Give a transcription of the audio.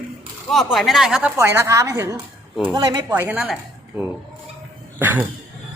ก็ปล่อยไม่ได้ครับ ถ้าปล่อยราคาไม่ถึง อืม ก็เลยไม่ปล่อยแค่นั้นแหละ อืม